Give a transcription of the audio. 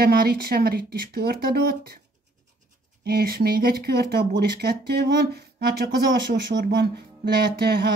De már itt sem, mert itt is kört adott, és még egy kört, abból is kettő van, már csak az alsó sorban lehet.